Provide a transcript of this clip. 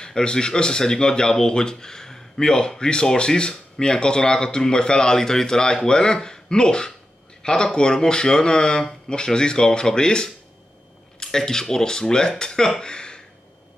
Először is összeszedjük nagyjából, hogy mi a resources, milyen katonákat tudunk majd felállítani itt a Raikou ellen. Nos, hát akkor most jön az izgalmasabb rész. Egy kis orosz rulett.